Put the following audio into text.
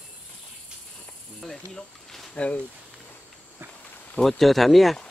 เออ เจอแถวเนี้ย